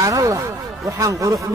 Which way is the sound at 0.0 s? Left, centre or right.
Right.